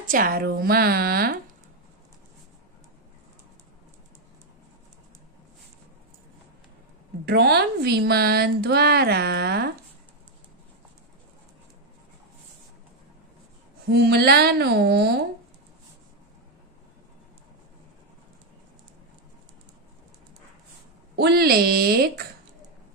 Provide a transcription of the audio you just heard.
સમાચારોમાં ડ્રોન વિમાન દ્વારા હુમલાનો ઉલ્લેખ.